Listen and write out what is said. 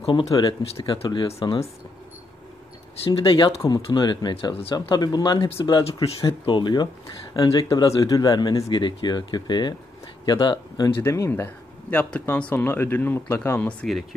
Komut öğretmiştik hatırlıyorsanız. Şimdi de yat komutunu öğretmeye çalışacağım. Tabi bunların hepsi birazcık rüşvetle oluyor. Öncelikle biraz ödül vermeniz gerekiyor köpeğe. Ya da önce demeyeyim de yaptıktan sonra ödülünü mutlaka alması gerekiyor.